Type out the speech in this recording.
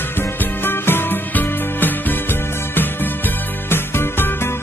(no speech)